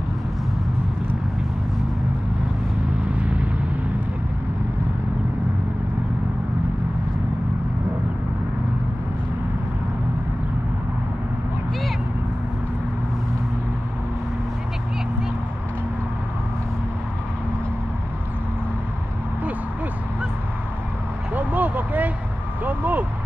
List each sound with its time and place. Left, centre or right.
3.2 s vehicle: right
21.4 s vehicle: right